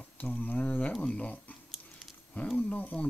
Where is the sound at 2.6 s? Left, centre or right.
Left.